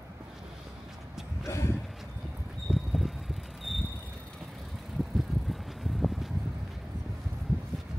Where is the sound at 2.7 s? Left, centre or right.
Centre.